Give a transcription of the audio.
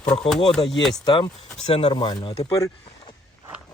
Прохолода є там, все нормально. А тепер.